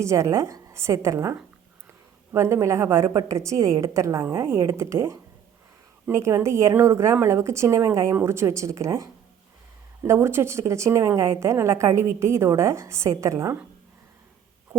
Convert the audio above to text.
ஜாரில் சேர்த்துடலாம். வந்து மிளகாய் வறுபட்டுருச்சு, இதை எடுத்துடலாங்க. எடுத்துட்டு இன்றைக்கி வந்து 200 கிராம் அளவுக்கு சின்ன வெங்காயம் உரித்து வச்சுருக்கிறேன். இந்த உரித்து வச்சுருக்கிற சின்ன வெங்காயத்தை நல்லா கழுவிட்டு இதோட சேர்த்துடலாம்.